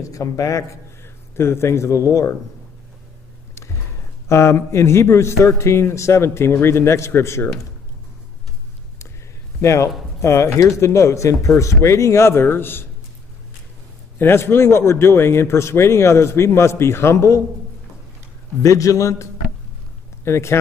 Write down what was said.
Come back to the things of the Lord. In Hebrews 13:17, we'll read the next scripture. Now, here's the notes. In persuading others, and that's really what we're doing, in persuading others, we must be humble, vigilant, and accountable.